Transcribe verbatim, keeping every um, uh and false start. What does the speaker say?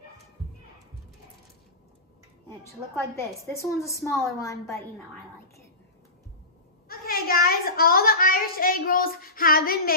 And it should look like this. This one's a smaller one, but you know, I like it. Okay guys, all the Irish egg rolls have been made.